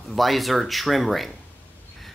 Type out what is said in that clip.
visor trim ring.